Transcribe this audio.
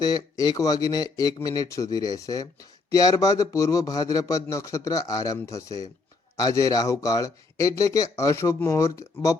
તે 1:01 સુધી રહેશે. ત્યારબાદ પૂર્વ ભાદ્રપદ નક્ષત્ર આરંભ થશે. આજે રાહુકાળ એટલે કે અશુભ મુહૂર્ત.